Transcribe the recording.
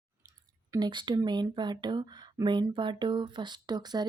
Next main part first ఒకసారి.